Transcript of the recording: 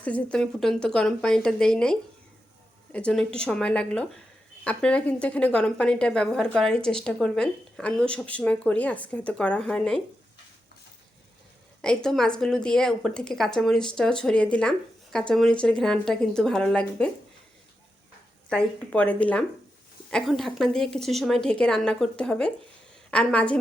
যেহেতু আমি ফুটন্ত গরম পানিটা দেই নাই, এজন্য একটু সময় লাগলো। আপনারা কিন্তু এখানে গরম পানিটা ব্যবহার করারই চেষ্টা করবেন। আমিও সবসময় করি, আজকে হয়তো করা হয় নাই। এই তো মাছগুলো দিয়ে উপর থেকে কাঁচামরিচটাও ছড়িয়ে দিলাম। কাঁচামরিচের ঘ্রাণটা কিন্তু ভালো লাগবে, তাই একটু পরে দিলাম। এখন ঢাকনা দিয়ে কিছু সময় ঢেকে রান্না করতে হবে। আর মাঝে